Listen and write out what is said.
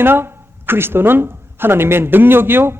그리스도는 하나님의 능력이요.